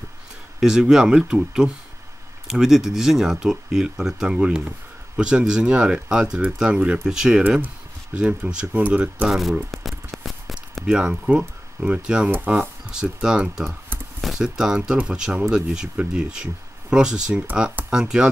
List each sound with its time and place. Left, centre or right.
0.6 s speech: centre
9.3 s speech: centre
9.7 s a sound: centre
10.9 s speech: centre